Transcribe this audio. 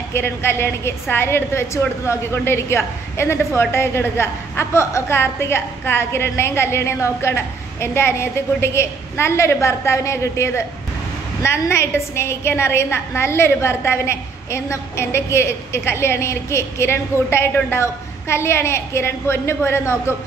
കിരൺ കല്യാണിക്ക് സാരി എടുത്ത് വെച്ച് കൊടുത്ത് നോക്കിക്കൊണ്ടിരിക്കുക. എന്നിട്ട് ഫോട്ടോയൊക്കെ എടുക്കുക. അപ്പോൾ കാർത്തിക കിരണിനെയും കല്യാണിയെയും നോക്കുകയാണ്. എന്റെ അനിയത്തിക്കുട്ടിക്ക് നല്ലൊരു ഭർത്താവിനെ കിട്ടിയത്, നന്നായിട്ട് സ്നേഹിക്കാൻ അറിയുന്ന നല്ലൊരു ഭർത്താവിനെ. എന്നും എന്റെ കല്യാണിക്ക് കിരൺ കൂട്ടായിട്ടുണ്ടാവും. കല്യാണിയെ കിരൺ പൊന്നു പോലെ നോക്കും.